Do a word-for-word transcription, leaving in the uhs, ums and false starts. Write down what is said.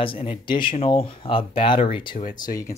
Has an additional uh, battery to it, so you can